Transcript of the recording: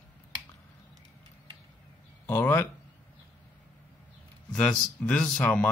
Alright, this is how my